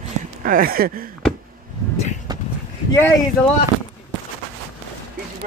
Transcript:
Yeah, he's alive.